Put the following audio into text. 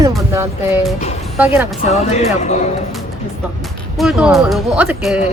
분들한테 떡이랑 같이 나눠드리려고 했어. 꿀도 요거 어저께.